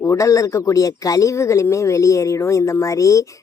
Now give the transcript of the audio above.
உடலில் இருக்கக்கூடிய கழிவுகளுமே வெளியேறிடும். இந்த மாதிரி.